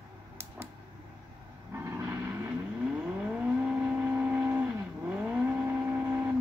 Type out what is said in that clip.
(no speech)